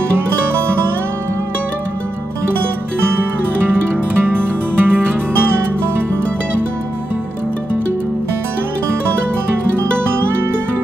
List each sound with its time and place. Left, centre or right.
4.2 s music: right